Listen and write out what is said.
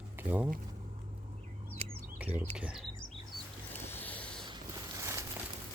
이렇게요. 이렇게.